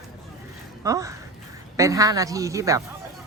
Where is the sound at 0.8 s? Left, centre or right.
Centre.